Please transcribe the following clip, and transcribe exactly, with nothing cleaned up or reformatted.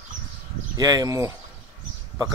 Я ему